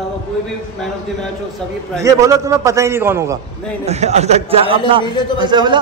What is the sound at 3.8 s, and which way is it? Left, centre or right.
A man's voice, centre.